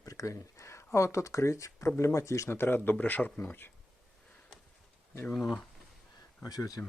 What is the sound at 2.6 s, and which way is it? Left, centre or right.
Speech, left.